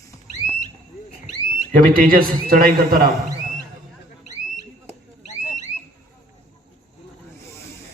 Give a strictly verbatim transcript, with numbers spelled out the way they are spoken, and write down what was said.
यावेळी तेजस चढाई करताना.